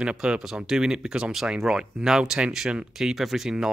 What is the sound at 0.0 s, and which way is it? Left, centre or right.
Speech, centre.